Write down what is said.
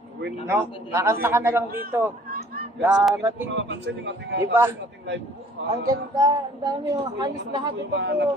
No? Kakanta ka na lang dito. Darating, Mapapansin yung ating, diba? Ating live po. Ang ganda, ang dami oh. Halos lahat ito po.